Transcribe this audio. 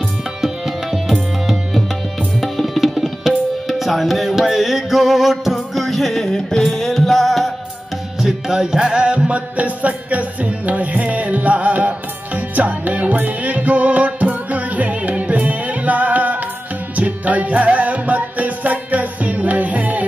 चान्हय् वइगु थुगु हे बेला, जितः याये मते सकसिनं हेला। चान्हय् वइगु थुगु हे बेला, जितः याये मते सकसिनं हेला।